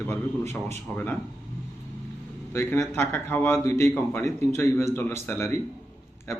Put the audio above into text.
পারবে, কোনো সমস্যা হবে না। তো এখানে থাকা খাওয়া দুইটাই company, 300 US dollar salary.